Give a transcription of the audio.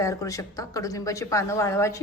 तयार करू शकता. कडुनिंबाची पानं वाळवायची.